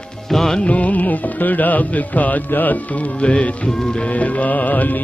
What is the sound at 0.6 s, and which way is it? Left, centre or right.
Music, left.